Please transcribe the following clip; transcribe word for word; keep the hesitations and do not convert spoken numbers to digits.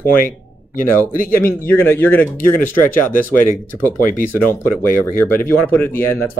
Point, you know, I mean, you're gonna, you're gonna, you're gonna stretch out this way to, to put point B, so don't put it way over here. But if you wanna put it at the end, that's fine.